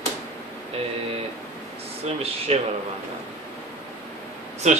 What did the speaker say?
27 לבן.